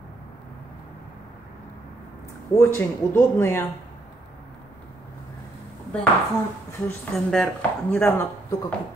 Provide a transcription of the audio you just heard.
Очень удобные. Фон Фюрстенберг. Недавно только